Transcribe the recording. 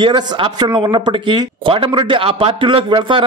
TRS ఆప్షన్లో ఉన్నప్పటికీ కోటంరెడ్డి ఆ పార్టీలోకి వెళ్తారా?